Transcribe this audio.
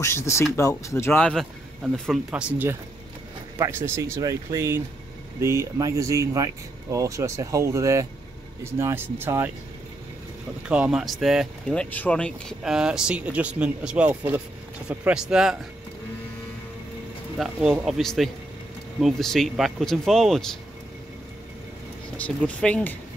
Pushes the seat belt to the driver and the front passenger. Backs of the seats are very clean. The magazine rack, or should I say holder there, is nice and tight. Got the car mats there. Electronic seat adjustment as well for the, so if I press that, that will obviously move the seat backwards and forwards. That's a good thing.